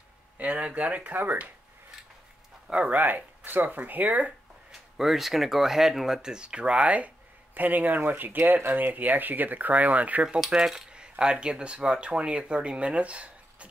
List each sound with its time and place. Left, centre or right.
0.4 s speech: right
2.9 s speech: right
4.9 s speech: centre; by 7.1 s right
7.5 s speech: right
10.4 s speech: centre; by 13.7 s right